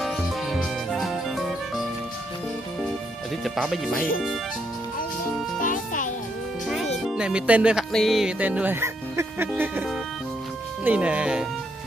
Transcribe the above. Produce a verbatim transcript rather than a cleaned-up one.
อันนี้จะป้าไปหยิบมาให้ นี่มีเต้นด้วยครับนี่มีเต้นด้วย นี่แน่